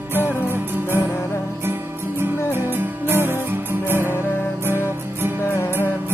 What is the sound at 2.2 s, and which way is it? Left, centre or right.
Music, right.